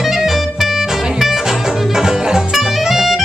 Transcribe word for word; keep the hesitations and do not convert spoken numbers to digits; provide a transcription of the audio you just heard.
Here. On your side. Got two more here.